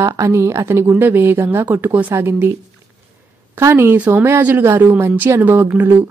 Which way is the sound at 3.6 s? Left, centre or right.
Right.